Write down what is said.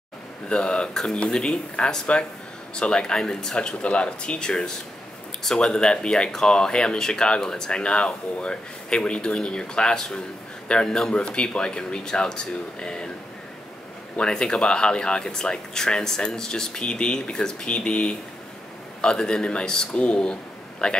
The community aspect. So like I'm in touch with a lot of teachers. So whether that be I call, hey, I'm in Chicago, let's hang out, or hey, what are you doing in your classroom? There are a number of people I can reach out to. And when I think about Hollyhock, it's like transcends just PD, because PD, other than in my school, like I